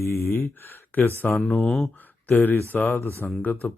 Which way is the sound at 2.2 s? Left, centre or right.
Left.